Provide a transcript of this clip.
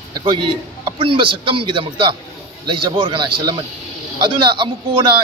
ꯑꯩꯈꯣꯏꯒꯤ ꯑꯄꯨꯟꯕ ꯁꯛꯇꯝꯒꯤꯗꯃꯛꯇ ꯂꯩꯖꯕ ꯑꯣꯔꯒꯅꯥꯏꯖꯦꯁꯟ ꯑꯃꯅꯤ। ꯑꯗꯨꯅ ꯑꯃꯨꯀꯣꯅ।